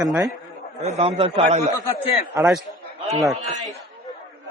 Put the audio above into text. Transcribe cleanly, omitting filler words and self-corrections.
ভাই? এর দাম চাচ্ছে 2.5 লাখ। 2.5 লাখ।